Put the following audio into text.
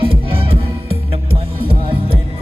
น้ำมันขาดแคลน